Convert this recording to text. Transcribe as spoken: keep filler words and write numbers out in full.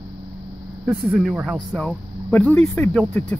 This is a newer house though, but at least they built it to